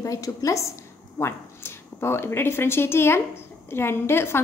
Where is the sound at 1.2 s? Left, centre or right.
Left.